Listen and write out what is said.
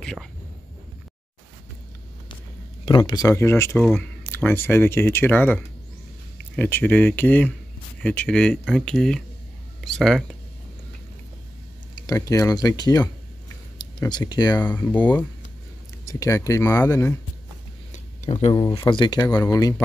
Já. Pronto, pessoal, aqui eu já estou com a saída aqui retirada. Retirei aqui, retirei aqui, certo? Tá aqui elas aqui, ó. Então, essa aqui é a boa, essa aqui é a queimada, né? Então o que eu vou fazer aqui agora? Eu vou limpar.